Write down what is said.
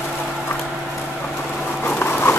(no speech)